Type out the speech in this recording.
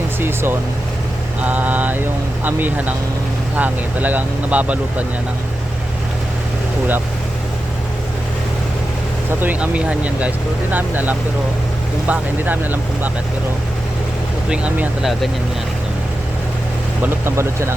Season, yung amihan ng hangin talagang nababalutan niya ng ulap. Sa tuwing amihan yan guys, pero di namin alam pero kung bakit, hindi namin alam kung bakit, pero sa tuwing amihan talaga ganyan yan. Ito. Balot na balot siya ng